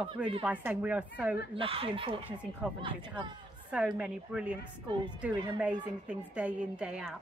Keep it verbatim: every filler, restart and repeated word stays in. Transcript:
Really by saying we are so lucky and fortunate in Coventry to have so many brilliant schools doing amazing things day in, day out.